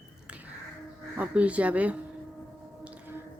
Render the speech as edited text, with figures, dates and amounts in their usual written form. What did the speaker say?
Office যাবে।